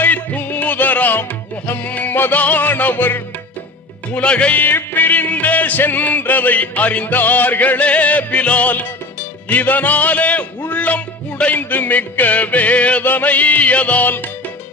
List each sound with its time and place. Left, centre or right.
0.0 s music: centre